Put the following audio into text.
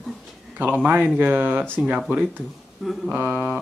Kalau main ke Singapura itu,